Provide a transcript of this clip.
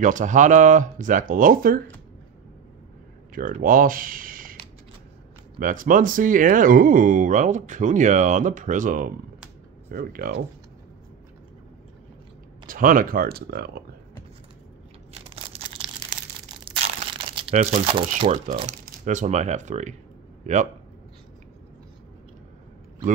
Miguel Tejada, Zach Lothar, Jared Walsh, Max Muncy, and, ooh, Ronald Acuna on the Prism. There we go. Ton of cards in that one. This one's still short, though. This one might have three. Yep.